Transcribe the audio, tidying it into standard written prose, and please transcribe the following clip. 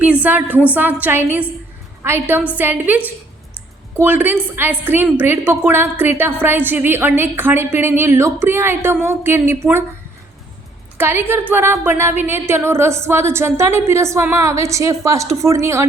Pizza, dosa, Chinese item, sandwich, cold drinks, ice cream, bread pakoda, Creta fry જેવી અનેક ખાણીપીણીની લોકપ્રિય આઇટમો કે નિપુણ કારીગર દ્વારા બનાવીને તેનો રસસ્વાદ જનતાને પીરસવામાં આવે છે. ફાસ્ટ ફૂડની.